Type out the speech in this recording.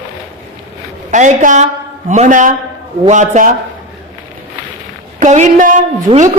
ऐका, म्हणा, वाचा. कवींना झुळूक.